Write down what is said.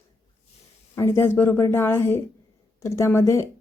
आणि त्याचबरोबर डाळ आहे, तर त्यामध्ये.